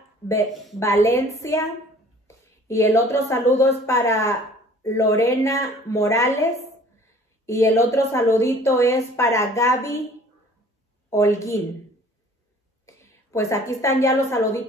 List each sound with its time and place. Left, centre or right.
0.7 s a woman's voice: centre
11.1 s a woman's voice: centre
12.8 s a sound: centre
14.0 s a woman's voice: centre